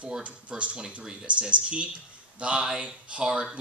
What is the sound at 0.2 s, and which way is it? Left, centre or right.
A man's voice, right.